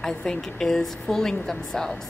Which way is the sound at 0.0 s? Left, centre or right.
Centre.